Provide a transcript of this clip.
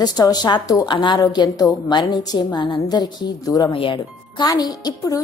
అదృష్టవశాత్తు అనారోగ్యంతో మరణించి మనందరికీ దూరమయ్యాడు. కానీ ఇప్పుడు